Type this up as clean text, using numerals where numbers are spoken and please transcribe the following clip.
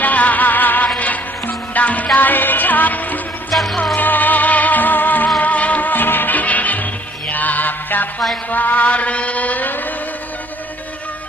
ได้ ดังใจฉันจะขอ อยากจะไขว่คว้าหรือ